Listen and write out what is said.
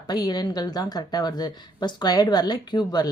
அப்போ இயலெண்கள் தான் கரெக்டாக வருது. இப்போ ஸ்கொயர்டு வரல, க்யூப் வரல.